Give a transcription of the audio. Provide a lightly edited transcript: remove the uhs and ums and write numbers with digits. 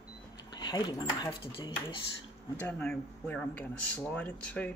I hate it when I have to do this. I don't know where I'm going to slide it to.